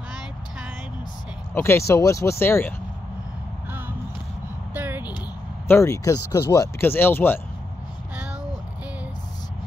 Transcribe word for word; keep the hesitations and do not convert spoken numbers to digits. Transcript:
Five times six. Okay, so what's what's the area? Um, thirty. thirty, because because what? Because L's what? L is.